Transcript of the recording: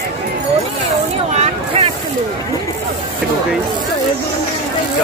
ঢুকেই।